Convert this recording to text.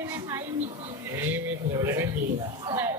ไหมคะยังมีคิว นี่มียังไม่มีนะ